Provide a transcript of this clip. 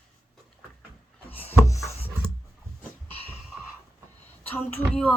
전투기와.